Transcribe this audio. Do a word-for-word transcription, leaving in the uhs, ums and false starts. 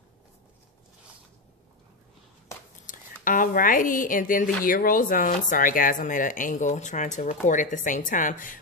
Alrighty, and then the year rolls on. Sorry guys, I'm at an angle trying to record at the same time.